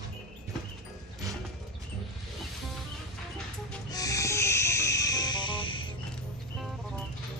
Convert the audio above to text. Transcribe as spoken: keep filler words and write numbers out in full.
(no speech)